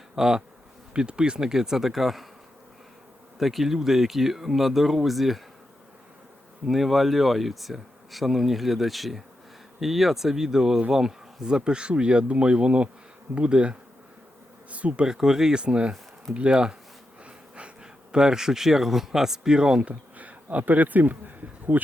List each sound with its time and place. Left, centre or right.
0.2 s speech: centre
3.3 s speech: centre
6.7 s speech: centre; by 15.0 s right
15.0 s speech: centre
17.2 s a sound: right
18.1 s speech: centre
19.9 s speech: right